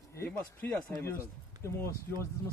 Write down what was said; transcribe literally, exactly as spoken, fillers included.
یِم آسہٕ فری آسہٕ تھایمَژ حظ۔ یِمو ٲس یہِ اوس دِژمٕژ۔